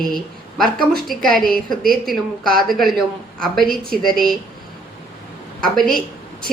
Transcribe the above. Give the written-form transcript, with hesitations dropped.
മർക്കമുഷ്ടിക്കാരെ, ഹൃദയത്തിലും കാതുകളിലും അപരിചിതരെ.